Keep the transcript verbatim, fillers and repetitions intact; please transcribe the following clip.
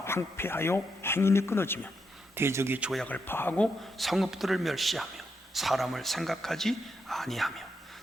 황폐하여 행인이 끊어지며 대적이 조약을 파하고 성읍들을 멸시하며 사람을 생각하지 아니하며.